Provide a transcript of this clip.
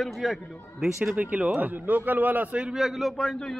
रुपियाँ किलो। 200 रुपियाँ किलो हो? हजुर, लोकलवाला 100 रुपियाँ किलो पाइन्छ।